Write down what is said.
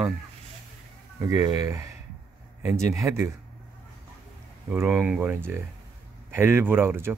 이게 엔진 헤드, 요런 거는 이제 밸브라 그러죠.